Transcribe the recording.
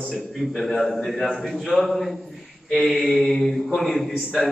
Più degli altri giorni, e con il distanziamento.